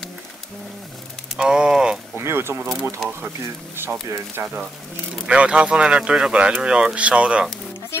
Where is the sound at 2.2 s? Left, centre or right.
Right.